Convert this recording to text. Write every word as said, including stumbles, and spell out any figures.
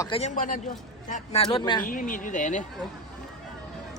ก็ยังบ่นั่นอยู่หน้ารถแม่ มีมีที่ไหนเนี่ย